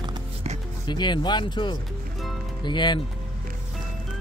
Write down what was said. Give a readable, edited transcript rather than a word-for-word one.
Begin, 1 2 begin.